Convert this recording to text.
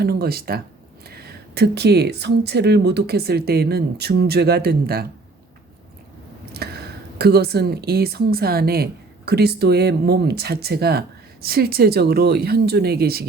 하는 것이다. 특히 성체를 모독했을 때에는 중죄가 된다. 그것은 이 성사 안에 그리스도의 몸 자체가 실체적으로 현존해 계시기